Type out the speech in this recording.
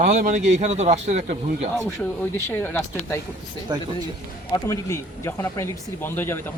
তাহলে মানে কি এখানে তো রাষ্ট্রের একটা ভূমিকা আছে। অবশ্যই ওই দেশে রাষ্ট্রের তাই করতেছে। তাই করছে। অটোমেটিকলি যখন আপনার ইলেকট্রিসিটি বন্ধ হয়ে যাবে তখন।